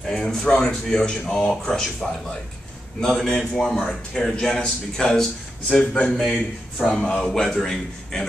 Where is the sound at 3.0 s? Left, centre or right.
Centre.